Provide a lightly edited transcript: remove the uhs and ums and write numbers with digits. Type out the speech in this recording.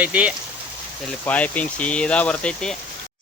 ಐತಿ. ಇಲ್ಲಿ ಪೈಪಿಂಗ್ ಸೀದಾ ಬರ್ತೈತಿ.